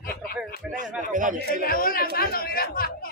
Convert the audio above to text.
Medallas.